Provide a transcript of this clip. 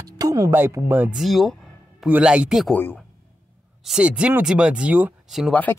Tou nou bay pou bandi yo, pou yo layite kò yo. Se di nou di bandi yo, si nou pa fè.